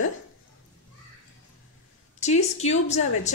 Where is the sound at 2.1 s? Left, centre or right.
Centre.